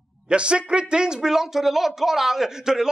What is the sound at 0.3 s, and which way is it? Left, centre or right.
Speech, right.